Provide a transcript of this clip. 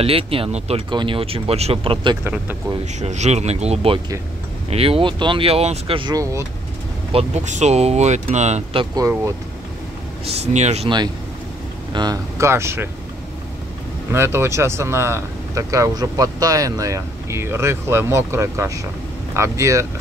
Летняя, но только у нее очень большой протектор такой еще, жирный, глубокий. И вот он, я вам скажу, вот подбуксовывает на такой вот снежной каше. Но это вот сейчас она такая уже подтаянная и рыхлая, мокрая каша. А где